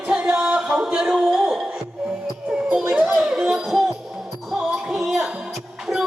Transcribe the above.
ชราเขาจะรู้ กูไม่ใช่เนื้อคู่ขอเคลียร์